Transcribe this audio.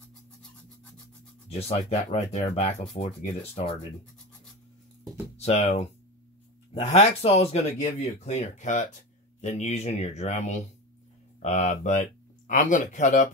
Just like that right there, back and forth to get it started. So the Hackzall is going to give you a cleaner cut than using your Dremel. But I'm going to cut up